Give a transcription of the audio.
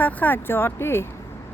ค่าจอดดิ